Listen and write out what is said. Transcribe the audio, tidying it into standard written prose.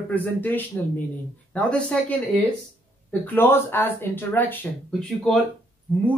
Representational meaning. Now the second is the clause as interaction, which we call.